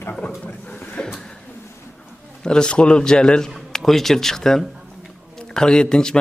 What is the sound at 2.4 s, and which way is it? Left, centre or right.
A man's voice, centre.